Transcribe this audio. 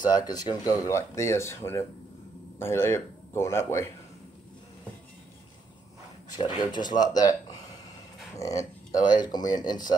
Side, 'cause it's gonna go like this when it going that way. It's got to go just like that, and that way it's gonna be an inside.